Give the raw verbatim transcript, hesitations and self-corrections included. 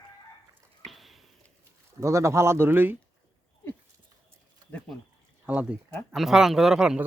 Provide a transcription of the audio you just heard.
গজাটা ফালা ধরিলই। দেখুন। ফালা দি। আপনি ফালান, গজাটা ফালান।